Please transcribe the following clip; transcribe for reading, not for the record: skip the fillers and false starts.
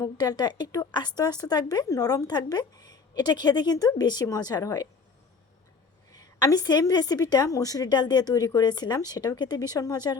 মুগ ডালটা একটু আস্ত আস্ত থাকবে, নরম থাকবে, এটা খেতে কিন্তু বেশি মজার হয়। আমি সেম রেসিপিটা মুসুরির ডাল দিয়ে তৈরি করেছিলাম, সেটাও খেতে ভীষণ মজার।